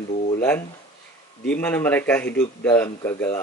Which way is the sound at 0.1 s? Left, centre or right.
Left.